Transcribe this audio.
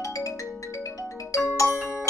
(no speech)